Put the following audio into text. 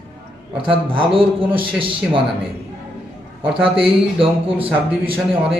অর্থাৎ ভালোর কোনো শেষ সীমানা নেই। অর্থাৎ এই ডোমকল সাবডিভিশনে অনেক।